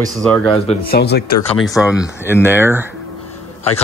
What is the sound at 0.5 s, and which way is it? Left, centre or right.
Speech, centre.